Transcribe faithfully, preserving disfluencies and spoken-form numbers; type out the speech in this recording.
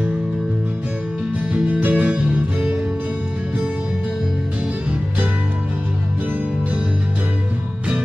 (no speech)